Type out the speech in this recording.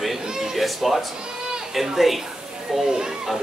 In and do guest spots, and they fold under.